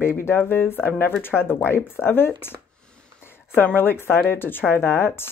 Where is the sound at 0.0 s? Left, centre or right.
Left.